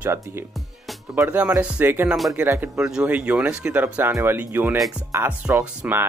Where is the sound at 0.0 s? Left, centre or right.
Right.